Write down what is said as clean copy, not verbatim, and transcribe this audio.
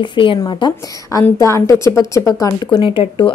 Free అనమాట. అంత అంటే చిపక్ చిపక్ అంటుకునేటట్టు.